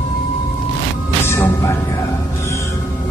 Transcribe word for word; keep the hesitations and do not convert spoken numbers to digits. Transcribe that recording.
Você é um palhaço.